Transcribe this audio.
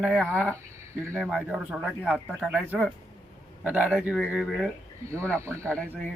नाही, हा निर्णय माझ्यावर सोडा की आत्ता काढायचं का दादाची वेगळी वेळ घेऊन आपण काढायचं हे.